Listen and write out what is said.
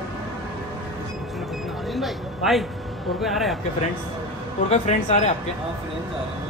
भाई और कोई आ रहे हैं आपके फ्रेंड्स? और कोई फ्रेंड्स आ रहे हैं आपके? हाँ, फ्रेंड्स आ रहे हैं।